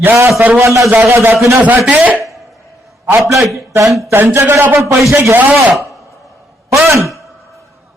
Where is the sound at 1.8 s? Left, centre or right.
Right.